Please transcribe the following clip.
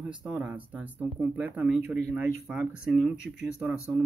Restaurados, tá? Estão completamente originais de fábrica, sem nenhum tipo de restauração no